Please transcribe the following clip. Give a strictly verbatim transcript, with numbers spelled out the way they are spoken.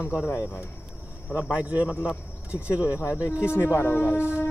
कर रहा है भाई, मतलब बाइक जो है मतलब ठीक से जो है भाई मैं खींच नहीं पा रहा हूँ गाइस।